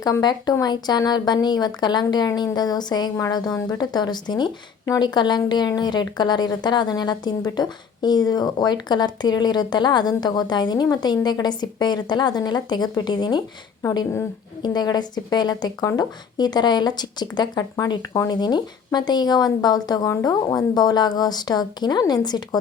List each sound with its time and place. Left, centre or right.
0.0 s a woman's voice: centre